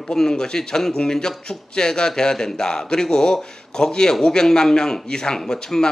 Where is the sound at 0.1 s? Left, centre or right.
Centre.